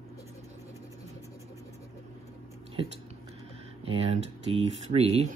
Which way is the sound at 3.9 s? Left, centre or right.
Right.